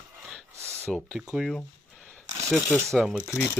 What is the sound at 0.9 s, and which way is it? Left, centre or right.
Speech, centre.